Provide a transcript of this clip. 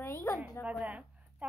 이건 누나 맞아요. 자,